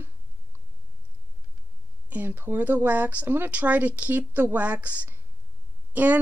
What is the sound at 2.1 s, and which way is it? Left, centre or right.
Speech, right.